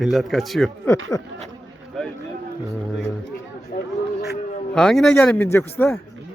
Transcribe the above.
Millet kaçıyor. Hangine gelin binecek usta?